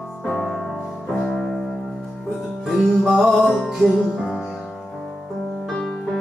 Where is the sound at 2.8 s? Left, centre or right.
Centre.